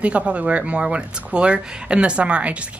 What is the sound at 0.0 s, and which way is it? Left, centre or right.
Speech, centre.